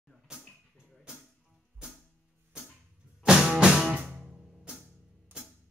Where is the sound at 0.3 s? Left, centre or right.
Centre.